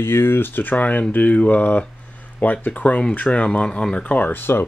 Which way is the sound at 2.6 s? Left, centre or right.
Left.